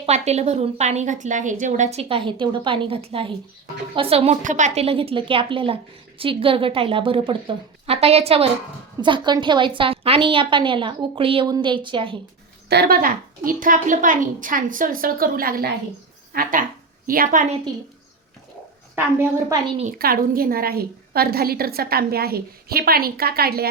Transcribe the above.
पातेलं भरून पाणी घातलं आहे. जेवढा चीक आहे तेवढं पाणी घातलं आहे. असं मोठं पातेलं घेतलं की आपल्याला चीक गरगटायला बरं पडतं. आता याच्यावर झाकण ठेवायचं आहे आणि या पाण्याला उकळी येऊन द्यायची आहे. तर बघा, इथं आपलं पाणी छान सळसळ करू लागलं आहे. आता या पाण्यातील तांब्यावर पाणी मी काढून घेणार आहे. अर्धा लिटरचा तांब्या आहे. हे पाणी का काढले?